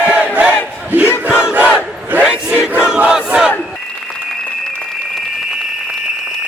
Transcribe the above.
Yıkıldı, Rex yıkılmasın.